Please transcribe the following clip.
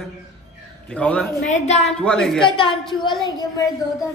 दिखाओ जरा। मेरे दांत चूहा ले गया। इसका दांत चूहा ले गया, मेरे दो दांत।